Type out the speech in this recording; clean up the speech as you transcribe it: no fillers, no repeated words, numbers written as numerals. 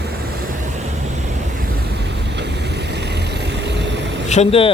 현대